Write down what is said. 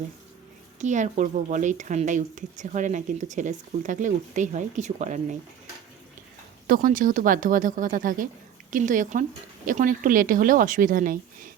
কী আর করবো বলো, এই ঠান্ডায় উঠতে ইচ্ছে করে না, কিন্তু ছেলে স্কুল থাকলে উঠতেই হয়, কিছু করার নেই। তখন যেহেতু বাধ্যবাধকতা থাকে, কিন্তু এখন এখন একটু লেটে হলেও অসুবিধা নেই।